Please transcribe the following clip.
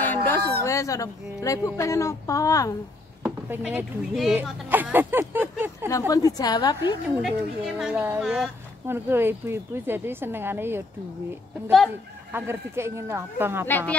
Endos wis ana. Lah, Ibu pengen apa? Pengen duit. Lah pun dijawab iki. Lah ya ngono kuwi ibu-ibu, jadi senengane ya duit. Angger dikek ngene abang-abang. Nek.